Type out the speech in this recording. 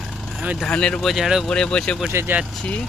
আমি ধানের বোঝার উপরে বসে বসে যাচ্ছি।